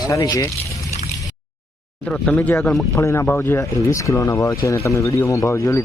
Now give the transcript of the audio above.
સારી છે. મિત્રો, તમે જે આગળ મગફળીના ભાવ જે એ 20 કિલોના ભાવ છે અને તમે વિડીયોમાં ભાવ જોઈ.